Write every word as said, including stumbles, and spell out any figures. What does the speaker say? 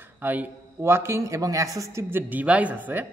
এই ওয়াকিং এবং অ্যাসিস্টিভ যে ডিভাইস আছে।